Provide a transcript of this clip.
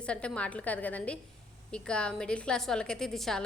అంటే మాటలు కాదు కదండి. ఇక మిడిల్ క్లాస్ వాళ్ళకైతే ఇది చాలా.